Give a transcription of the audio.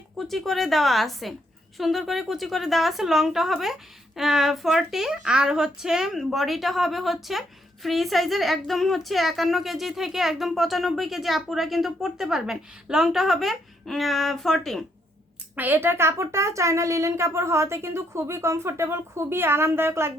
কুচি করে দেওয়া আছে, সুন্দর করে কুচি করে দেওয়া আছে। লংটা হবে 40, আর হচ্ছে বডিটা হবে হচ্ছে ফ্রি সাইজের, একদম হচ্ছে 51 কেজি থেকে একদম 95 কেজি আপুরা কিন্তু পরতে পারবেন। লংটা হবে 40। এটার কাপড়টা চায়না লিলেন কাপড় হওয়াতে কিন্তু খুবই কমফোর্টেবল, খুবই আরামদায়ক লাগবে।